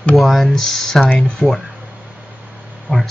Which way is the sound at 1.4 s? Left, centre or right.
Centre.